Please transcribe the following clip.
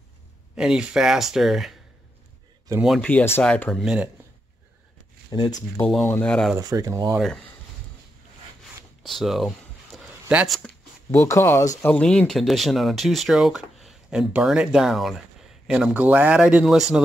any faster than 1 PSI per minute. And it's blowing that out of the freaking water. So that's will cause a lean condition on a two-stroke and burn it down. And I'm glad I didn't listen to